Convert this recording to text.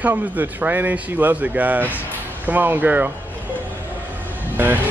Comes to training, she loves it, guys. Come on, girl.